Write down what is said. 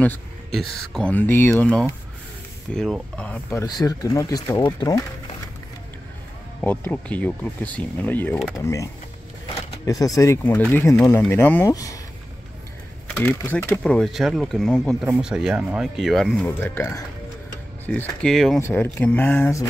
Escondido, ¿no? Pero al parecer que no. Aquí está otro. Otro que yo creo que sí me lo llevo también. Esa serie, como les dije, no la miramos. Y pues hay que aprovechar lo que no encontramos allá, ¿no? Hay que llevárnoslo de acá. Así es que vamos a ver qué más.